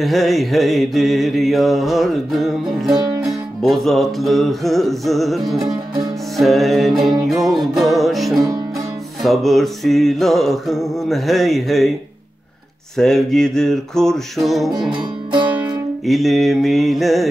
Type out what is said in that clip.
Hey heydir yardımcı, Bozatlı Hızır senin yoldaşın, sabır silahın hey hey, sevgidir kurşun, ilim ile.